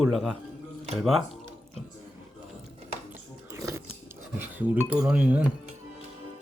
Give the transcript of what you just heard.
올라가. 잘 봐. 역시 우리 또론이는.